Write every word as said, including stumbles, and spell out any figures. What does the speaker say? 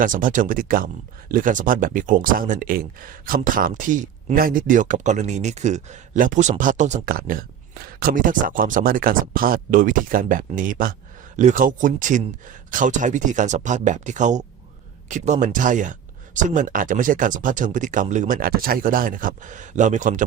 การสัมภาษณ์เชิงพฤติกรรม หรือการสัมภาษณ์แบบมีโครงสร้างนั่นเองคำถามที่ง่ายนิดเดียวกับกรณีนี้คือ แล้วผู้สัมภาษณ์ต้นสังกัดเนี่ย เขามีทักษะความสามารถในการสัมภาษณ์โดยวิธีการแบบนี้ปะหรือเขาคุ้นชินเขาใช้วิธีการสัมภาษณ์แบบที่เขา คิดว่ามันใช่อ่ะ ซึ่งมันอาจจะไม่ใช่การสัมภาษณ์เชิงพฤติกรรม หรือมันอาจจะใช่ก็ได้นะครับ เรามีความจำ